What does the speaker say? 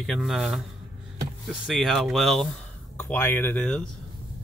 You can just see how well quiet it is.